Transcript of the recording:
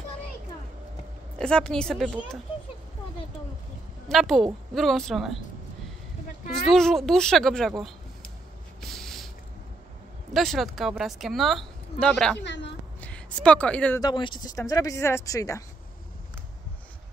Zapnij sobie buty. Na pół, w drugą stronę. Wzdłuż dłuższego brzegu. Do środka obrazkiem, no. Dobra. Spoko, idę do domu jeszcze coś tam zrobić i zaraz przyjdę.